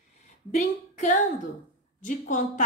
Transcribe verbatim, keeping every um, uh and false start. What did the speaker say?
Brincando de contar.